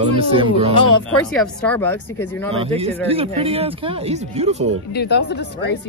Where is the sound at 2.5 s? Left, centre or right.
Centre.